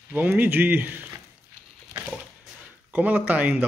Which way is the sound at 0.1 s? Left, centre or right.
Right.